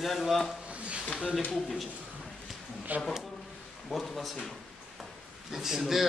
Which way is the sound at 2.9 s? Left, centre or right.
Right.